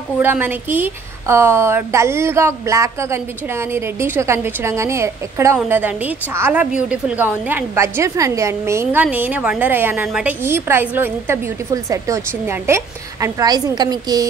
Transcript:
కూడా మనకి డల్గా బ్లాక్గా కనిపించడం కానీ రెడ్డిష్గా కనిపించడం కానీ ఎక్కడా ఉండదండి. చాలా బ్యూటిఫుల్గా ఉంది and budget friendly. And మెయిన్గా నేనే వండర్ అయ్యాను అనమాట ఈ ప్రైస్లో ఇంత బ్యూటిఫుల్ సెట్ వచ్చింది అంటే. అండ్ ప్రైస్ ఇంకా మీకు.